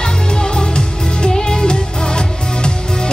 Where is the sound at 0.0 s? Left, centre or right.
Left.